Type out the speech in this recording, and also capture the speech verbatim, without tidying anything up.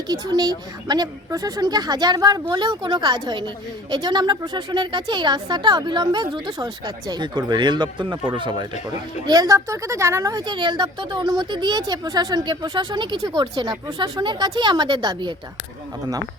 কিছু নেই, মানে প্রশাসনকে হাজারবার বলেও কোনো কাজ হয়নি। এই জন্য আমরা প্রশাসনের কাছে এই রাস্তাটা অবিলম্বে দ্রুত সংস্কার চাই। কি করবে রেল দপ্তর না পৌরসভা এটা করে? রেল দপ্তরকে তো জানানো হয়েছে, রেল দপ্তর তো অনুমতি দিয়েছে প্রশাসনকে, প্রশাসনই কিছু করছে না। প্রশাসনের কাছেই আমাদের দাবি এটা। আপনার নাম?